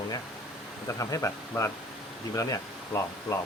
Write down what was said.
รงเนี้ยมันจะทำให้แบบเวลายิงไปแล้วเนี่ยหล่อหล่อ